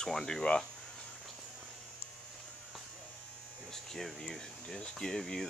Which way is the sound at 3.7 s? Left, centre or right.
Centre.